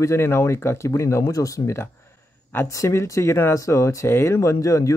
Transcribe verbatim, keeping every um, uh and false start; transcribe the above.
텔레비전에 나오니까 기분이 너무 좋습니다. 아침 일찍 일어나서 제일 먼저 뉴스